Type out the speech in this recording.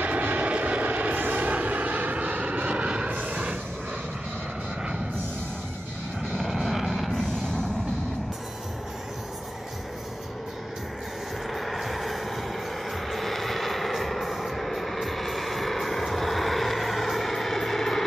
(no speech)